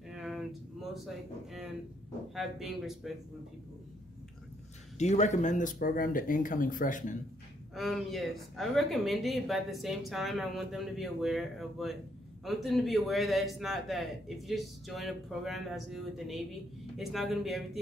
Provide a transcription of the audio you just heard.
And most like and have being respectful to people. Do you recommend this program to incoming freshmen? Yes, I recommend it, but at the same time, I want them to be aware that it's not that if you just join a program that has to do with the Navy, it's not going to be everything.